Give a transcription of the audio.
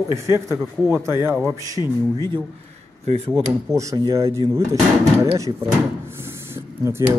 Эффекта какого-то я вообще не увидел. То есть вот он поршень я один вытащил, он горячий, правда. Вот я его